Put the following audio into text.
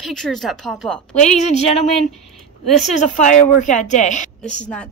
Pictures that pop up. Ladies and gentlemen, this is a firework at day. This is not.